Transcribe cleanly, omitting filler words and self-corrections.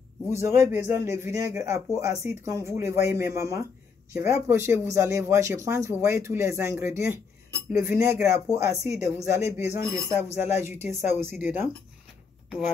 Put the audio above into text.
Vous aurez besoin de vinaigre à peau acide comme vous le voyez, mes mamans. Je vais approcher, vous allez voir. Je pense que vous voyez tous les ingrédients. Le vinaigre à peau acide, vous avez besoin de ça. Vous allez ajouter ça aussi dedans. Voilà.